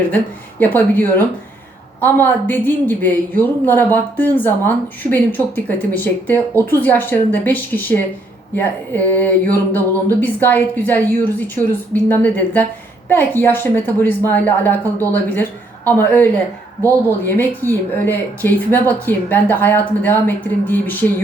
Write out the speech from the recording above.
Yapabiliyorum. Ama dediğim gibi yorumlara baktığım zaman şu benim çok dikkatimi çekti. 30 yaşlarında 5 kişi yorumda bulundu. Biz gayet güzel yiyoruz, içiyoruz bilmem ne dediler. Belki yaşlı metabolizma ile alakalı da olabilir. Ama öyle bol bol yemek yiyeyim, öyle keyfime bakayım, ben de hayatımı devam ettireyim diye bir şey yok.